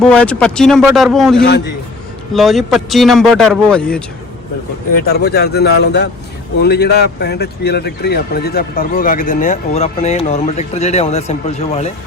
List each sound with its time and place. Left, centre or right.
0.0 s speech: centre
5.0 s a man's voice: left